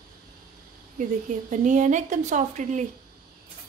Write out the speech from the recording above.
ये देखिए बनी है ना एकदम सॉफ्ट इडली।